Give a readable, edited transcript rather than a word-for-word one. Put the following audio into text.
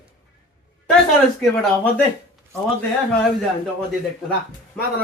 তাই স্যার আজকে বেটা অফার দে, অফার দে, হ্যাঁ সবাই যান, অফার দিয়ে দেখতো না মাথা।